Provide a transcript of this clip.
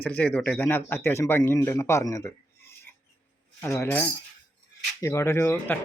ചെയ്തോട്ടെ, ഇതന്നെ അത്യാവശ്യം ഭംഗിയുണ്ടെന്ന് പറഞ്ഞത്. അതുപോലെ ഇവിടെ ഒരു.